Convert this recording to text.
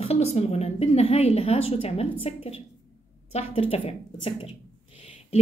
التخلص من الغنن بدنا هاي اللهاة شو تعمل؟ تسكر، صح؟ ترتفع وتسكر.